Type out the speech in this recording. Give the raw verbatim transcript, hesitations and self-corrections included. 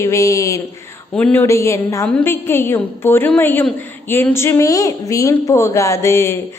செய்வேன். உன்னுடைய நம்பிக்கையும் பொறுமையும் என்றுமே வீண் போகாது.